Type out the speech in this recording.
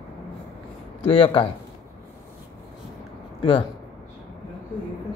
เกลือไก่ เกลือ